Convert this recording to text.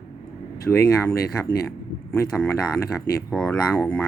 สวยงามเลยครับเนี่ยไม่ธรรมดานะครับเนี่ยพอล้างออกมา